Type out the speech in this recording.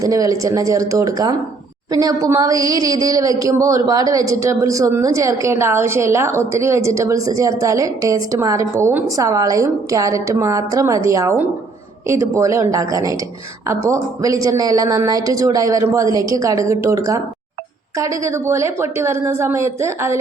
വെളിച്ചെണ്ണ ചേർത്ത് കൊടുക്കാം. പിന്നെ ഉപ്പുമാവ് ഈ രീതിയിൽ വെക്കുമ്പോൾ ഒരുപാട് വെജിറ്റബിൾസ് ഒന്നും ചേർക്കേണ്ട ആവശ്യമില്ല. ഒത്തിരി വെജിറ്റബിൾസ് ചേർത്താൽ ടേസ്റ്റ് മാറിപ്പോവും. സവാളയും ക്യാരറ്റും മാത്രം മതിയാവും ഇതുപോലെ ഉണ്ടാക്കാനായിട്ട്. അപ്പോൾ വെളിച്ചെണ്ണയെല്ലാം നന്നായിട്ട് ചൂടായി വരുമ്പോൾ അതിലേക്ക് കടുക് ഇട്ട് കൊടുക്കാം. കടുക് ഇതുപോലെ പൊട്ടി വരുന്ന സമയത്ത്.